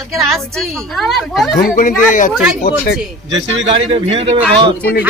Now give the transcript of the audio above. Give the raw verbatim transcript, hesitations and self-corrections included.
আসছি। ধুমকুনি দিয়ে যাচ্ছেন প্রত্যেক জেসিবি গাড়িতে ভেঙে দেবে ঘর। ধুমকুনি।